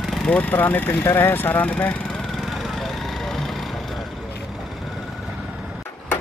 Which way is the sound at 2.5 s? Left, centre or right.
Centre.